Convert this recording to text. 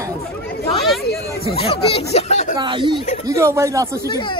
Nah, you gonna wait now so she can.